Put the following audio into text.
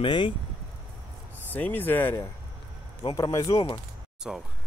Amém? Sem miséria. Vamos para mais uma? Pessoal,